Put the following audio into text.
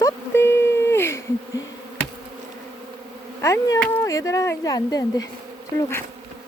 또띠. 안녕 얘들아. 이제 안 돼, 안 돼. 저리로 가.